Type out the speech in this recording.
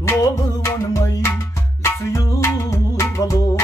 لولہٕ ووٚنمَے ژٕ یوٗرۍ ولو۔